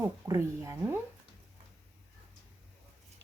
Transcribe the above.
6 เหรียญ